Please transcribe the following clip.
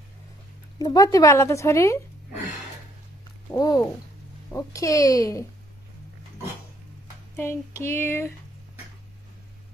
ल बत्ती बाल त छोरी। ओ okay, thank you.